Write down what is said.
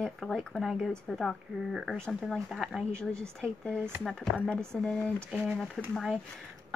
For like when I go to the doctor or something like that, and I usually just take this and I put my medicine in it and I put my